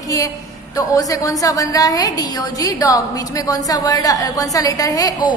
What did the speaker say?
देखिए तो ओ से कौन सा बन रहा है? DOG dog. बीच में कौन सा वर्ड, कौन सा लेटर है? ओ।